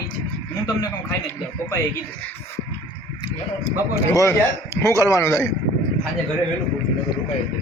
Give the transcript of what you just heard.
હું તમને કહું, ખાઈને જ જાઉં, પપ્પાએ કીધું. બપોર બોલ, શું કરવાનું થાય? સાંજે ઘરે વહેલું પહોંચ્યું, નકર રોકાઈ.